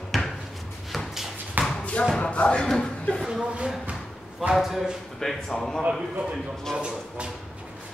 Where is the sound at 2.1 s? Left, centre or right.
Left.